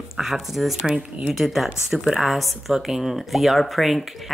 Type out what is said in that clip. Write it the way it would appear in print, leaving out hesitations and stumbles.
I have to do this prank. You did that stupid ass fucking VR prank.